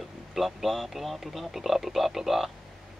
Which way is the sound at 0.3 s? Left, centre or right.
Centre.